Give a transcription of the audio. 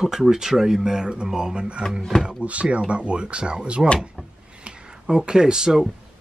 Cutlery tray in there at the moment, and we'll see how that works out as well. Okay, so